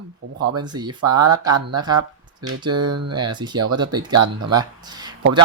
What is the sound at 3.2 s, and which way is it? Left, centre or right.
Speech, centre.